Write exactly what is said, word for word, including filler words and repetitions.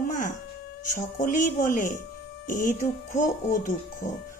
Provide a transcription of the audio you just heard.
মা, সকলেই বলে এ দুঃখ ও দুঃখ।